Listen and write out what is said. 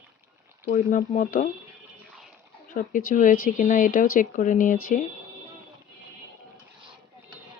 পরিমাপ মতো সব কিছু হয়েছে কিনা এটাও চেক করে নিয়েছি।